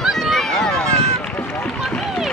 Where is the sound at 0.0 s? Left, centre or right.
Centre.